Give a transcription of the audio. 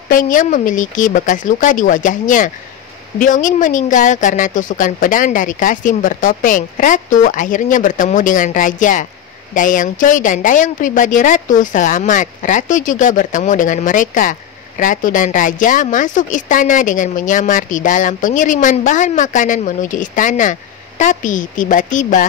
Yang memiliki bekas luka di wajahnya. Byungin meninggal karena tusukan pedang dari Kasim bertopeng. Ratu akhirnya bertemu dengan raja. Dayang Choi dan dayang pribadi Ratu selamat. Ratu juga bertemu dengan mereka. Ratu dan raja masuk istana dengan menyamar di dalam pengiriman bahan makanan menuju istana. Tapi tiba-tiba